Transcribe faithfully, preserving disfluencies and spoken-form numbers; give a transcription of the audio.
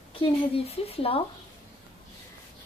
كاين هذه فلفله.